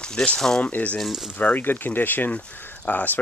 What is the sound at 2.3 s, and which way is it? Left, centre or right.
Speech, left.